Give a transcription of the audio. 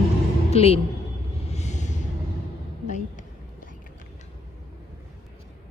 Clean. Light.